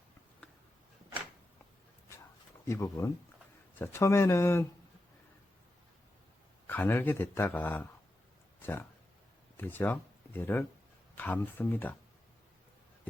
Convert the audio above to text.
자, 이 부분. 자, 처음에는 가늘게 됐다가, 자, 되죠? 얘를 감습니다.